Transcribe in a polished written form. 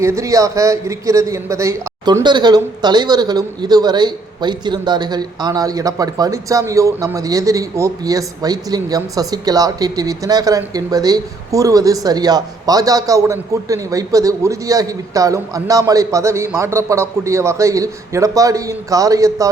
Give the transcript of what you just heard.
எதிரியாக இருக்கிறது என்பதை தொண்டர்களும் தலைவர்களும் இதுவரை வைத்திருந்தார்கள். ஆனால் எடப்பாடி பழனிசாமியோ நமது எதிரி OPS, Vaithilingam, Sasikala, TTV Dinakaran என்பதை கூறுவது சரியா? பாஜகவுடன் கூட்டணி வைப்பது உறுதியாகிவிட்டாலும் அண்ணாமலை பதவி மாற்றப்படக்கூடிய வகையில் எடப்பாடியின் காரியத்தால்.